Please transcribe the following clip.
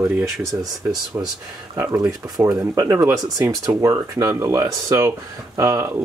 Issues as this was released before then, but nevertheless it seems to work nonetheless. So